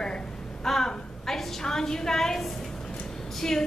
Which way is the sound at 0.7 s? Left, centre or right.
Centre.